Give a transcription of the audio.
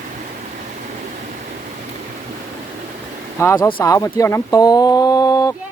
พาสาวๆมาเที่ยวน้ำตก